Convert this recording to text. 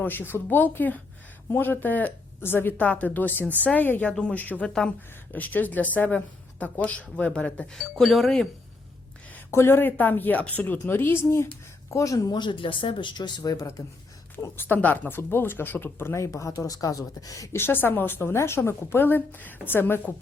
Хороші футболки. Можете завітати до Сінсея. Я думаю, що ви там щось для себе також виберете. Кольори там є абсолютно різні. Кожен може для себе щось вибрати. Ну, стандартна футболочка, що тут про неї багато розказувати. І ще саме основне, що ми купили, це ми купили.